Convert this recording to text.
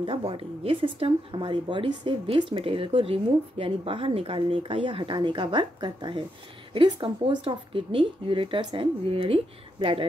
The body. ये system हमारी body से वेस्ट मटेरियल को रिमूव यानी बाहर निकालने का या हटाने का वर्क करता है। It is composed of kidney, ureters and urinary bladder.